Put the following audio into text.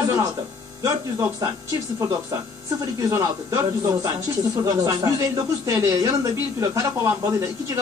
216 490 çift 090 0216 490 çift 090 159 TL'ye yanında 1 kilo karakovan balıyla 2 GB.